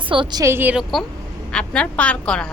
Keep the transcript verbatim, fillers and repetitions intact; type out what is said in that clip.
হচ্ছে এই যে এরকম আপনার পার করা।